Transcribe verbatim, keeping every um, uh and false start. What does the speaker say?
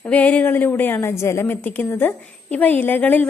വേരുകളിലൂടെയാണ് ജലം എത്തിക്കുന്നത്. ഇവ ഇലകളിൽ.